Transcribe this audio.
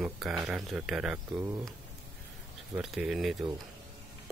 Mekaran saudaraku, seperti ini tuh.